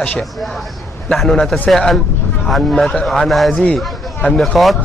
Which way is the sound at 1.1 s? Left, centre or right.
Centre.